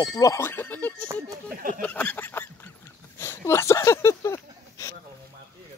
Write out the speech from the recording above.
Goblok.